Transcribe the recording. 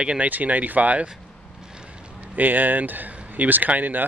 1995, and he was kind enough.